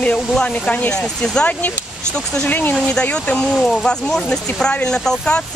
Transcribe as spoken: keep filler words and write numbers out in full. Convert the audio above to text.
Углами конечностей задних, что, к сожалению, не дает ему возможности правильно толкаться.